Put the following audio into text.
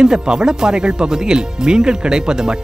இந்த பவளப்பாறைகள் பகுதியில் மீன்கள் கிடைப்பது.